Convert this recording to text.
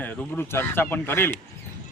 રૂબરૂ ચર્ચા પણ કરેલી.